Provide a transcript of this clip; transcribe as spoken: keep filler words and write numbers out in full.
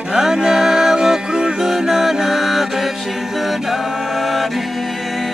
ნანა ოქრულდ ნანა ბეფშილდ ნანე.